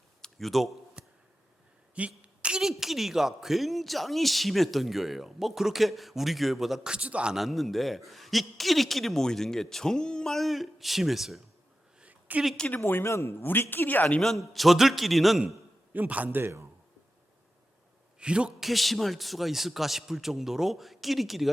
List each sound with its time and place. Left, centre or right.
0.2 s a sound: centre
1.0 s a sound: centre
2.6 s speech: centre
6.9 s a man's voice: centre
7.3 s speech: centre
11.9 s a sound: right
12.7 s speech: left
13.1 s a man's voice: left
13.4 s speech: left
14.2 s speech: centre
15.9 s a man's voice: right
18.2 s a man's voice: centre
18.6 s speech: centre